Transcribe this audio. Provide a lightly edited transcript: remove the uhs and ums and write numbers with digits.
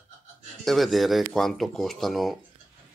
E vedere quanto costano.